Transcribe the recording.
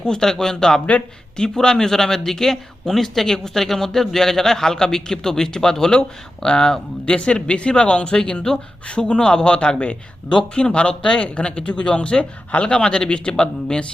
21 তারিখ পর্যন্ত আপডেট। ত্রিপুরা মিজোরামের দিকে 19 থেকে 21 তারিখের মধ্যে দু এক জায়গায় হালকা বিক্ষিপ্ত বৃষ্টিপাত হলেও দেশের বেশিরভাগ অংশই কিন্তু শুকনো আবহাওয়া থাকবে। দক্ষিণ ভারতটায় এখানে কিছু কিছু অংশে হালকা মাঝারি বৃষ্টিপাত বেশি।